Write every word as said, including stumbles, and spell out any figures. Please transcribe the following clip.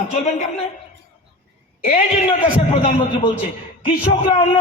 চলবেন কেমনে? এই জন্য দেশের প্রধানমন্ত্রী বলছে, কৃষকরা অন্য।